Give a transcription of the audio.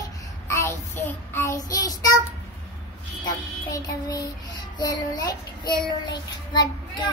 I say stop. Stop right away. Yellow light, yellow light. What do